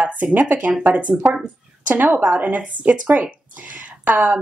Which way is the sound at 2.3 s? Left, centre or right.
Right.